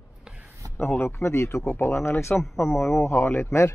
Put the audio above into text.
Det holder jo ikke med de to K-pollerne, liksom. Man må jo ha litt mer.